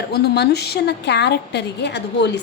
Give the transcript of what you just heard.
ಒಂದು ಮನುಷ್ಯನ ಕ್ಯಾರೆಕ್ಟರಿಗೆ ಅದು.